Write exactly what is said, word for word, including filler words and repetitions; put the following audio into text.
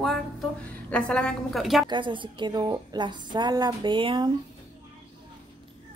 Cuarto. La sala, vean cómo quedó. Ya casi así quedó la sala, vean.